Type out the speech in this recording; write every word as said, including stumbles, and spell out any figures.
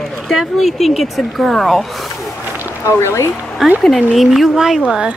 Definitely think it's a girl. Oh, really? I'm gonna name you Lila.